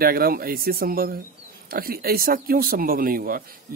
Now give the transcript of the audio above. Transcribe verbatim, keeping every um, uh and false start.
Diagram ऐसे संभव है। आखिर ऐसा क्यों संभव नहीं हुआ?